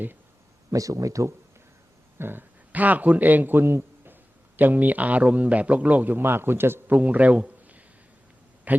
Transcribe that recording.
ๆไม่สุขไม่ทุกข์ ถ้าคุณเองคุณ ยังมีอารมณ์แบบโลกโลกอยู่มากคุณจะปรุงเร็ว ถ้า